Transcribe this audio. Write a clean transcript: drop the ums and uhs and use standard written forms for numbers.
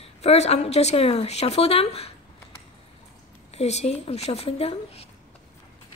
First, I'm just gonna shuffle them. You see, I'm shuffling them.